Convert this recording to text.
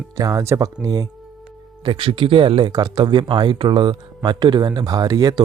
രാജപത്നിയെ രക്ഷിക്കുകയല്ലേ കർത്തവ്യം ആയിട്ടുള്ളത്. മറ്റൊരുവന്റെ ഭാര്യയെ.